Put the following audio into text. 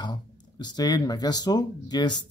Stayed مكثت، guessed.